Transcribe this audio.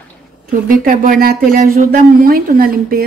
Que o bicarbonato ele ajuda muito na limpeza.